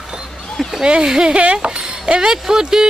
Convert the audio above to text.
Evet bu.